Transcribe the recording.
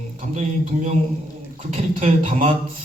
감독님이 분명 그 캐릭터에 담았.